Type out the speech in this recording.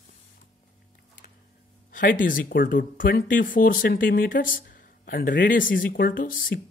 Height is equal to 24 centimeters and radius is equal to 6.